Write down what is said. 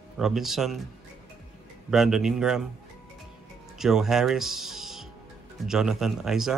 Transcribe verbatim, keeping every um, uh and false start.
Robinson, Brandon Ingram, Joe Harris, Jonathan Isaac.